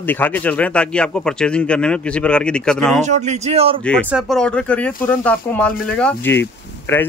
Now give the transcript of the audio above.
दिखा के चल रहे हैं ताकि आपको परचेजिंग करने में किसी प्रकार की दिक्कत ना हो। स्क्रीनशॉट लीजिए और व्हाट्सएप पर ऑर्डर करिए, तुरंत आपको माल मिलेगा। जी। प्राइस।